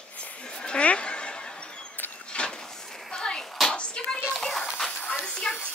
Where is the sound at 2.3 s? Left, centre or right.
Left.